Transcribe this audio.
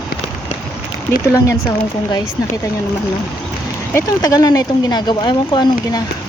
Dito lang yan sa Hong Kong, guys. Nakita nyo naman, no. Itong tagal na na itong ginagawa. Ewan ko anong.